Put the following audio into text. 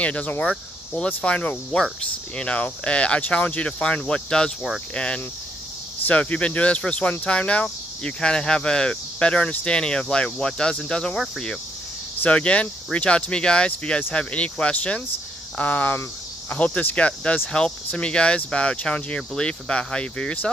It doesn't work. Well, let's find what works. You know, I challenge you to find what does work. And so if you've been doing this for some time now, you kind of have a better understanding of like what does and doesn't work for you. So again, reach out to me guys if you guys have any questions. I hope this does help some of you guys about challenging your belief about how you view yourself.